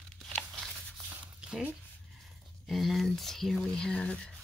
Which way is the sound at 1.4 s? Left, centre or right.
Centre.